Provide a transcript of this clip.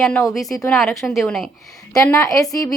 यांना ओबीसीतून आरक्षण देऊ नये. त्यांना SEBC.